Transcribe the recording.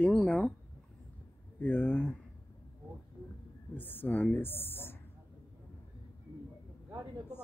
Now. Yeah, this one is.